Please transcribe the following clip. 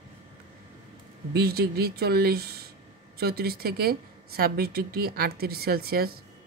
20 degree 34 থেকে 26 degree 38 Celsius.